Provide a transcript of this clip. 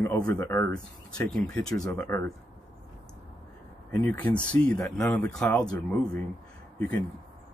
Over the earth, taking pictures of the earth. And you can see that none of the clouds are moving. You can